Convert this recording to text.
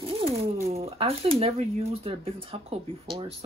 Ooh, I actually never used their base and top coat before, so.